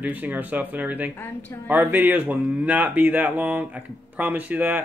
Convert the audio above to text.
Introducing ourselves and everything. I'm telling you. Our videos will not be that long. I can promise you that.